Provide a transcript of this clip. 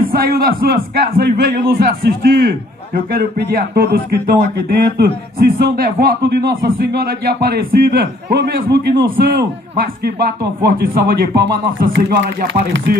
Saiu das suas casas e veio nos assistir. Eu quero pedir a todos que estão aqui dentro, se são devotos de Nossa Senhora de Aparecida, ou mesmo que não são, mas que batam uma forte salva de palmas a Nossa Senhora de Aparecida.